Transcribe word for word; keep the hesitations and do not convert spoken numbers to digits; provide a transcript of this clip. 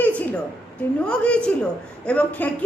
গিয়েছিল, টিনুও গিয়েছিল এবং খেকি।